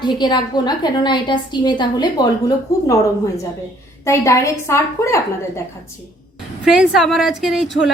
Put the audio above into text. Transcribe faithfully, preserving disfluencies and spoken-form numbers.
ঢেকে রাখবো না, কেননা এটা স্টিমে তাহলে বলগুলো খুব নরম হয়ে যাবে। তাই ডাইরেক্ট সার্ভ করে আপনাদের দেখাচ্ছি। ফ্রেন্ডস, আমার আজকের এই ছোলা।